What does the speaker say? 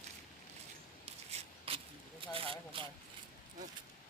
ไม่ใช่ถ่ายให้ผมหน่อย